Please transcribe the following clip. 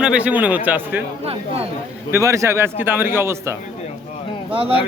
না বেশি মনে হচ্ছে আজকে। ব্যাপারী সাহেব, আজকে দামের কি অবস্থা? বাজার।